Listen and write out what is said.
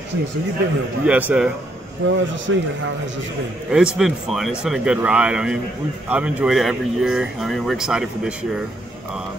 So you've been here a while. Yes, sir. Well, as a senior, how has this been? It's been fun. It's been a good ride. I mean, I've enjoyed it every year. I mean, we're excited for this year.